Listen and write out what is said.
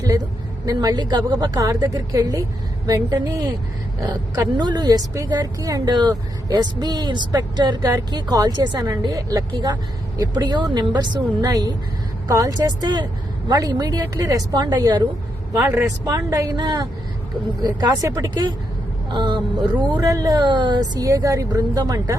లేదు. నేను మళ్ళీ గబగబా కార్ దగ్గరికి వెళ్ళి వెంటనే కర్నూలు ఎస్పీ గారికి and SB inspector గారికి కాల్ చేశానండి. లక్కీగా ఎప్పుడో నెంబర్స్ ఉన్నాయి. కాల్ చేస్తే వాళ్ళు ఇమీడియట్లీ రెస్పాండ్ అయ్యారు. వాళ్ళు రెస్పాండ్ అయిన కాసేపటికి రూరల్ సిఏ గారి బృందం అంట.